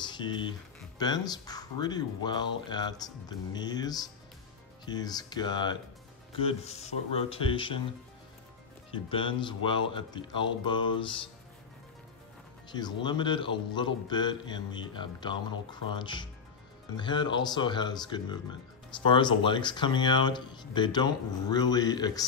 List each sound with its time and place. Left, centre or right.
0.0 s speech: centre
8.9 s speech: centre
12.7 s speech: centre